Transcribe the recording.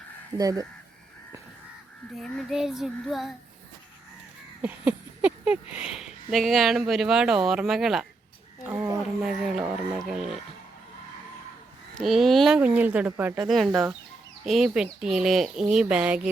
ഇതത്. ഇതൊക്കെ കാണുമ്പോൾ ഒരുപാട് ഓർമ്മകളാണ്, ഓർമ്മകൾ ഓർമ്മകൾ. എല്ലാം കുഞ്ഞിൽ തുടുപ്പാട്ടോ. അത് കണ്ടോ, ഈ പെട്ടിയിൽ, ഈ ബാഗിൽ.